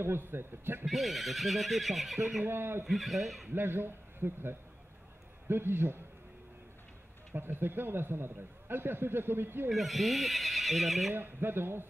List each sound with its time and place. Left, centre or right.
0.0 s a man's voice: right
0.8 s speech: centre
2.4 s a man's voice: right
2.9 s speech: centre
3.5 s a man's voice: right
7.3 s a man's voice: right
9.7 s speech: centre
11.1 s a man's voice: right